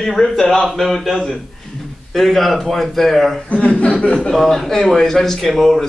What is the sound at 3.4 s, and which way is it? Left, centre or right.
Speech, left.